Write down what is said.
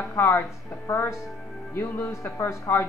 Cards. The first, you lose the first card.